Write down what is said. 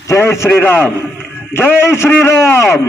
Jai Sriram, Jai Sriram.